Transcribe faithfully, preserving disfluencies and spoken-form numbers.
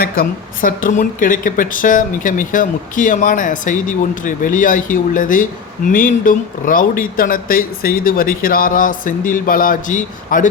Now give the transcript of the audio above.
வணக்கம். சற்று முன் கிடைக்கப்பெற்ற மிக மிக முக்கியமான செய்தி ஒன்று வெளியாகியுள்ளது. மீண்டும் ரவுடித்தனத்தை செய்து வருகிறாரா செந்தில் பாலாஜி?